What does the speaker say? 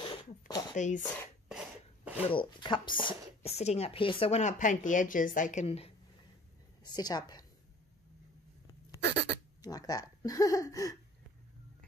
I've got these little cups sitting up here, so when I paint the edges, they can sit up like that.